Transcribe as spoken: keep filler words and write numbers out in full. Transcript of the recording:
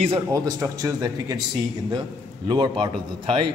These are all the structures that we can see in the lower part of the thigh.